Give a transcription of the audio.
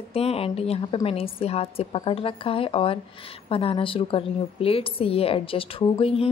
सकते हैं। एंड यहाँ पे मैंने इसे हाथ से पकड़ रखा है और बनाना शुरू कर रही हूँ प्लेट से। ये एडजस्ट हो गई हैं।